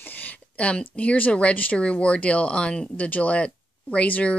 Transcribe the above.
Here's a register reward deal on the Gillette razor.